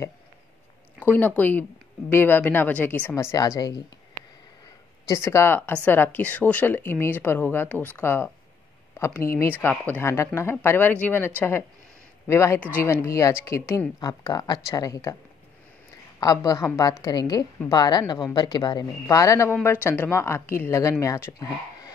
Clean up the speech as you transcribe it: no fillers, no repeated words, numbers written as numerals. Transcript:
कोई ना कोई बिना वजह की समस्या आ जाएगी, जिसका असर आपकी सोशल इमेज पर होगा, तो उसका अपनी इमेज का आपको ध्यान रखना है। पारिवारिक जीवन अच्छा है, विवाहित जीवन भी आज के दिन आपका अच्छा रहेगा। अब हम बात करेंगे 12 नवंबर के बारे में। 12 नवंबर चंद्रमा आपकी लगन में आ चुके हैं।